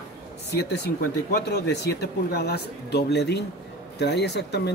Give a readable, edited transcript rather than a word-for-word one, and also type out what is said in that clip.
754 de 7 pulgadas doble DIN. Trae exactamente